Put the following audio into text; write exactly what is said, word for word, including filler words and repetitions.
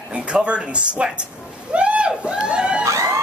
And covered in sweat.